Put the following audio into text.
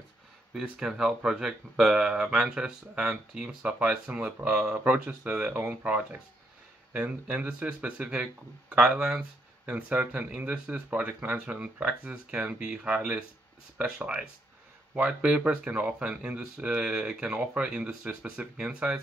This can help project managers and teams apply similar approaches to their own projects. In industry-specific guidelines, in certain industries, project management practices can be highly specialized. White papers can offer industry-specific insights.